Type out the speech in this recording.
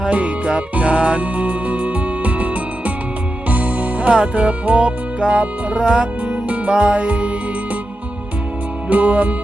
ให้กับฉัน ถ้าเธอพบกับรักใหม่ ดวง